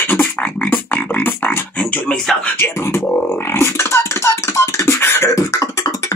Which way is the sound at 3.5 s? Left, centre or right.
Left.